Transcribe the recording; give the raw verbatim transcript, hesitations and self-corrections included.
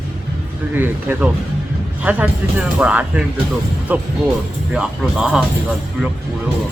솔직히 계속 살살 치시는 걸 아시는데도 무섭고 되게 앞으로 나아가기가 두렵고요.